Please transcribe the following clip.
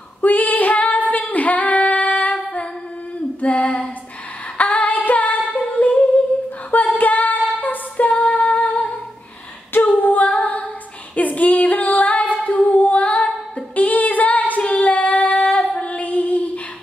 We have been heaven blessed. I can't believe what God has done to us. Is giving life to one, but isn't she lovely?